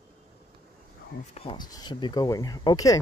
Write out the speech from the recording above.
Half past, should be going. Okay.